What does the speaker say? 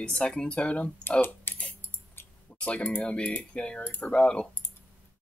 Second totem. Oh, looks like I'm going to be getting ready for battle.